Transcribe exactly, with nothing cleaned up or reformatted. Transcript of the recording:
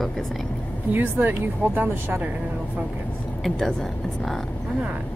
Focusing. Use the, you hold down the shutter and it'll focus. It doesn't. It's not. Why not?